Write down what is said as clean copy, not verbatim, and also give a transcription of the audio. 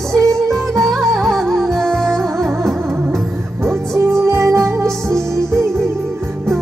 心的人啊，无情的人是你。